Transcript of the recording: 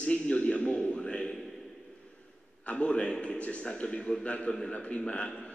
Segno di amore, amore che ci è stato ricordato nella prima